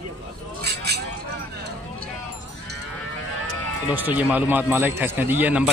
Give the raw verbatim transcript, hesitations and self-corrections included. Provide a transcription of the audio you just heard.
तो दोस्तों ये मालूमात मालिक था, इसने दी है। नंबर।